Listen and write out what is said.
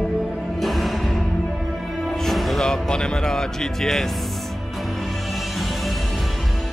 Şurada da Panamera GTS.